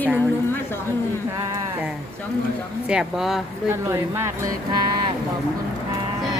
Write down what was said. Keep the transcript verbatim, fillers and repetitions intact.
หนุ่มๆมาสองหนุ่ม ค่ะ จ้า สองหนุ่มสอง แซ่บบ่ลุย อร่อยมากเลยค่ะ ขอบคุณค่ะ